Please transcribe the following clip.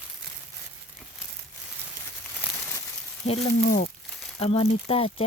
เห็ดละโงก อมานิต้าแจ